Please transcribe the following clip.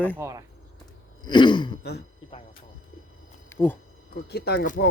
กับพ่อล่ะ ฮะ คิดตังค์กับพ่อ โอ้ ก็คิดตังค์กับพ่อ